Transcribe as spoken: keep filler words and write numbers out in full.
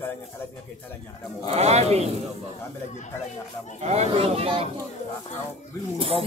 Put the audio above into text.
Taala ɲɛ, k'Ala diinɛ kɛ taala ɲɛ Ala ma. Amin. K'an bɛɛ lajɛlen taala ɲɛ Ala ma. Amin. Minnu b'aw.